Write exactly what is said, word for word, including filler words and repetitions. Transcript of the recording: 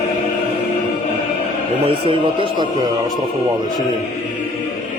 У Моїсеєва теж так е, оштрафували чи ні?